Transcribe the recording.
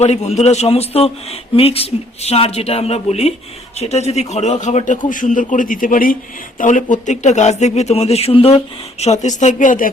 পারি বন্ধুরা, সমস্ত মিক্স সার যেটা আমরা বলি, সেটা যদি ঘরোয়া খাবারটা খুব সুন্দর করে দিতে পারি, তাহলে প্রত্যেকটা গাছ দেখবে তোমাদের সুন্দর সতেজ থাকবে। আর।